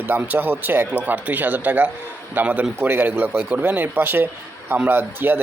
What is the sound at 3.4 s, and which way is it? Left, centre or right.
Speech, centre.